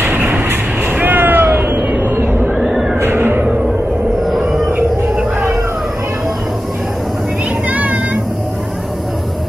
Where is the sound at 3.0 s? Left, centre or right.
Right.